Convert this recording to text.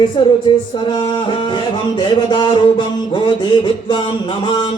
రుచిస్వరాః. ఏవం దేవతారూపం గోదేవి త్వాం నమామి.